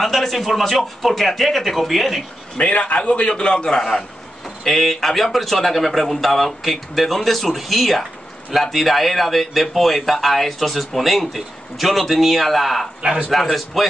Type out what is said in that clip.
Mándale esa información porque a ti es que te conviene. Mira, algo que yo quiero aclarar. Había personas que me preguntaban que de dónde surgía la tiraera de poeta a estos exponentes. Yo no tenía la respuesta.